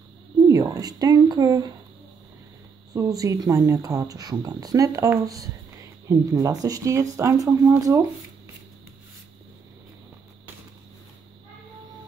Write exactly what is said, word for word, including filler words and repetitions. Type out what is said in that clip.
Ja, ich denke, so sieht meine Karte schon ganz nett aus. Hinten lasse ich die jetzt einfach mal so.